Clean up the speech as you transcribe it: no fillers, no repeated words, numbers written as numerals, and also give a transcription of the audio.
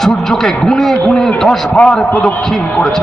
সূর্যকে গুনে গুনে 10 বার প্রদক্ষিণ করেছে।